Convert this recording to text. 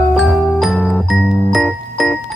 (no speech)